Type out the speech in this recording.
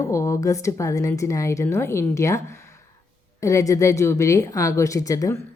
August 15-നായിരുന്നു India രജത jubilee ആഘോഷിച്ചത്.